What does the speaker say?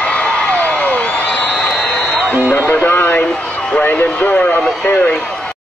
Number 9, Brandon Dorr on the carry.